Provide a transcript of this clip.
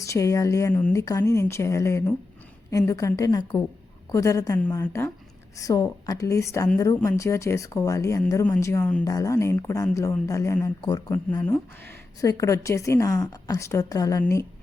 చేయాలి అని ఉంది, కానీ నేను చేయలేను, ఎందుకంటే నాకు కుదరదన్నమాట. So at least అందరూ మంచిగా చేసుకోవాలి, అందరూ మంచిగా ఉండాలా, నేను కూడా అందులో ఉండాలి అని కోరుకుంటున్నాను. సో ఇక్కడ వచ్చేసి నా అష్టోత్తరాలన్నీ.